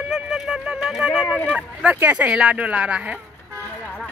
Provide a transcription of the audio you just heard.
वह कैसे हिला डुला रहा है।